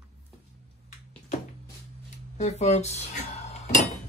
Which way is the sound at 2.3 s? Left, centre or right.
Left.